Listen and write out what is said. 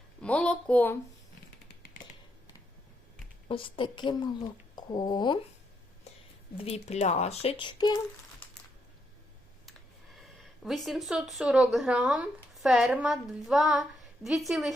Молоко. Ось таке молоко. Дві пляшечки. 840 грам, ферма 2,